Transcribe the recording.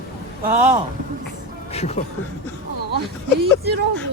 아! 데이지라고.